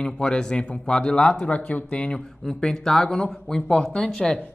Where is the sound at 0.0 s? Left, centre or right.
Centre.